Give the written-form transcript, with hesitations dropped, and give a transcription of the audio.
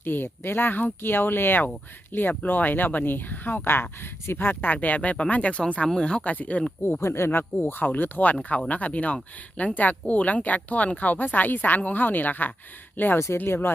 ดดเวลาเฮาเกี่ยวแล้วเรียบร้อยแล้วบัดนี้เฮากะสิพักตากแดดไว้ประมาณจาก2-3มื้อเฮากะสิเอิ้นกู้เพิ่นเอิ้นว่ากู้เขาหรือท่อนเขานะคะพี่น้องหลังจากกู้หลังจากท่อนเขาภาษาอีสานของเฮานี่ล่ะค่ะ แล้วเสร็จเรียบร้อย